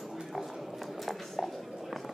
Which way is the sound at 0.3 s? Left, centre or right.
Centre.